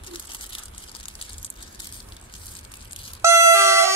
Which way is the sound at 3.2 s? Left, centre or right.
Centre.